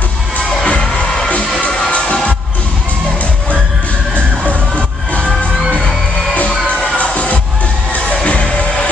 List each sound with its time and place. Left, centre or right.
0.7 s music: left
6.3 s music: left